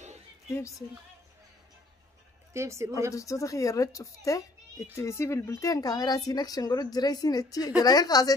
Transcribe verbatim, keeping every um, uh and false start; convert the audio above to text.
Deebisee. Deebisee. Hordoftoota kiyya irra cuftee itti isii bilbilteen kaameraa isiin action godhu jira, isiin achi jalaa kaasee.